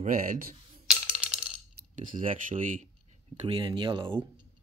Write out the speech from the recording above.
Red. This is actually green and yellow.